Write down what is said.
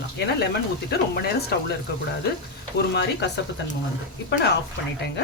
ஏன்னா லெமன் ஊற்றிட்டு ரொம்ப நேரம் ஸ்டவ்வில் இருக்கக்கூடாது, ஒரு மாதிரி கசப்பு தன்மை வந்து. இப்போ நான் ஆஃப் பண்ணிட்டேங்க.